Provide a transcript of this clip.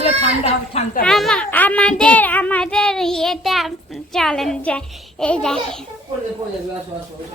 ঠান্ডা হবে, ঠান্ডা। আমাদের ইয়েতে চলেন যে এই দেখেন। পড়ে যাবে, আসো আসো।